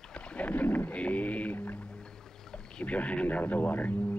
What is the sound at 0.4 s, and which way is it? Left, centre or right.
Boat, centre.